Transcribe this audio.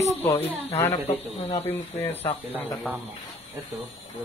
Po, hanapin mo po yung saktong tatama. Ito.